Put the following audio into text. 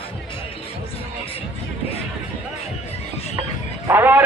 16.